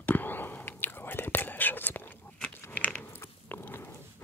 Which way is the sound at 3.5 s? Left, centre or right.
Left.